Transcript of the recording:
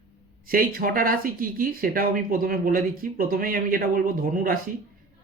সেই ছটা রাশি কি কি সেটাও আমি প্রথমে বলে দিচ্ছি। প্রথমেই আমি যেটা বলবো ধনু রাশি।